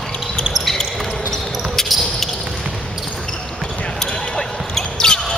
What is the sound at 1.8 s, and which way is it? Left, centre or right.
Basketball bounce, centre.